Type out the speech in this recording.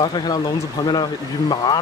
看到笼子旁边那鱼麻。